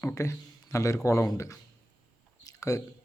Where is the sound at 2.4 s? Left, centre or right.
Left.